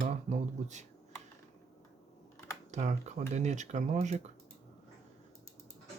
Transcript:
На ноутбуці. Так, одиничка, ножик.